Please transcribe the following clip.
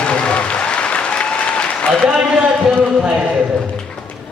અજાણતા ફેરો થાય છે.